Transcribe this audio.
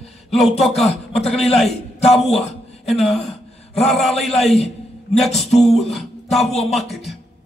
Lautoka, mataka lailai, Tavua, ena rara lailai next to Tavua Market.